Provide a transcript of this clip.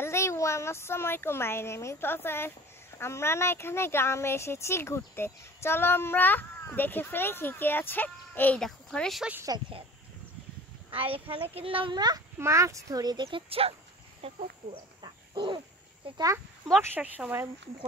Hello everyone, আসসালামু আলাইকুম। My name is Asif. আমরা না এখানে গ্রামে এসেছি ঘুরতে। চলো আমরা দেখে ফেলি কি কি আছে। এই দেখো ওখানে সরিষা ক্ষেত, আর এখানে কিন্তু আমরা মাছ ধরি, দেখেছো? দেখো কুয়াটা, এটা বর্ষার সময়।